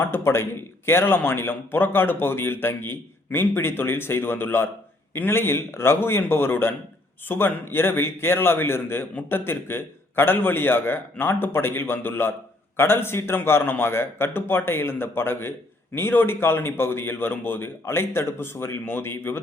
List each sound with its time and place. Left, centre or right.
0.0 s a man's voice: left